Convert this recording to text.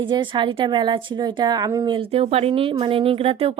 এই যে শাড়িটা মেলা ছিল, এটা আমি মেলতেও পারিনি, মানে নিংড়াতেও।